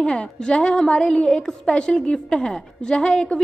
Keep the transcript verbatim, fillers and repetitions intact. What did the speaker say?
हैं। यह हमारे लिए एक स्पेशल गिफ्ट है। यह एक।